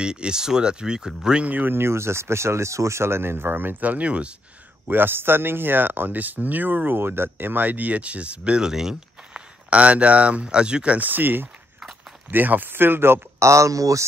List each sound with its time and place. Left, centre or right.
0.0 s speech: centre
1.4 s speech: right
1.7 s speech: right
4.8 s speech: right; by 8.9 s centre
9.3 s speech: right
11.0 s speech: right
13.4 s speech: right